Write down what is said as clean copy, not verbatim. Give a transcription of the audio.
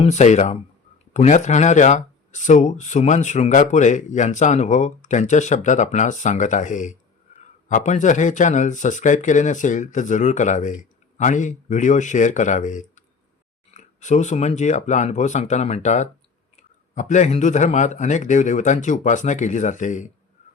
ओम साईराम. पुण्यात राहणाऱ्या सौ सुमन शृंगारपुरे यांचा अनुभव त्यांच्या शब्दात आपणास सांगत आहे. आपण जर हे चॅनल सबस्क्राईब केले नसेल तर जरूर करावे आणि व्हिडिओ शेअर करावे. सौ सुमनजी आपला अनुभव सांगताना म्हणतात, आपल्या हिंदू धर्मात अनेक देवदेवतांची उपासना केली जाते.